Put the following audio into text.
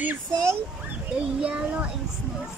You say the yellow is nice.